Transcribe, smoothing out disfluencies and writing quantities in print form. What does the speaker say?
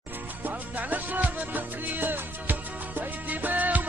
عرفت علاش راها تبكي.